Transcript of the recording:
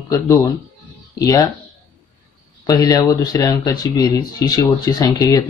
2 या पहिल्या व दुसऱ्या अंकाची बेरीज ही शेवटची संख्या येत.